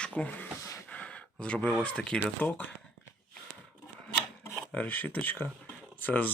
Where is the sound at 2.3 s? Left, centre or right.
Left.